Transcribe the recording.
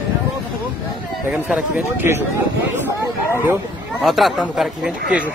Pegando o cara que vende queijo aqui. Entendeu? Maltratando o cara que vende queijo.